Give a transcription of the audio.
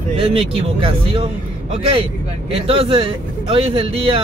Es mi equivocación. Ok, entonces hoy es el día.